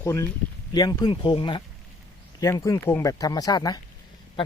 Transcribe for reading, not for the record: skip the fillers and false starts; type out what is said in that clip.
คนเลี้ยงผึ้งโพรงนะ เลี้ยงผึ้งโพรงแบบธรรมชาตินะ